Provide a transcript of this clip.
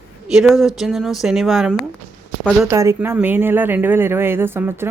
ఈరోజు వచ్చిందను శనివారము 10వ తారీఖున మే నెల 2025 సంవత్సరం.